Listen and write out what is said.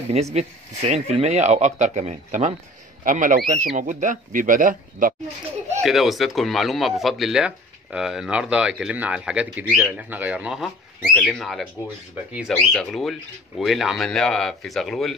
بنسبة 90% أو أكتر كمان، تمام. اما لو كانش موجود ده بيبقى ده كده. وصلتكم المعلومة بفضل الله. النهارده اتكلمنا على الحاجات الجديدة اللي إحنا غيرناها، واتكلمنا على الجوز بكيزه وزغلول وإيه اللي عملناه في زغلول.